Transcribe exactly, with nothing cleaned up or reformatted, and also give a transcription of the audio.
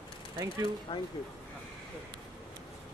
Thank you. Thank you.